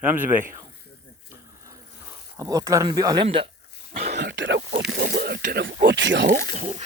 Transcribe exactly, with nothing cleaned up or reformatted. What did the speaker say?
Remzi Bey. Abi otlarını bir alem de. Her taraf ot baba, her taraf ot yahu.